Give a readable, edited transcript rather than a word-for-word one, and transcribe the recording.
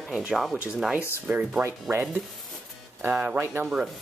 Paint job, which is nice, very bright red. Right number of